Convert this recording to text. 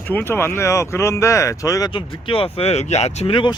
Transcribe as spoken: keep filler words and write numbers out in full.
좋은 차 많네요. 그런데 저희가 좀 늦게 왔어요. 여기 아침 일곱.